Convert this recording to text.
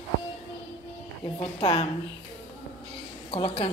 Eu vou tá colocando.